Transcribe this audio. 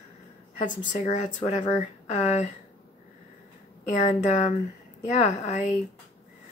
Had some cigarettes, whatever. Yeah, I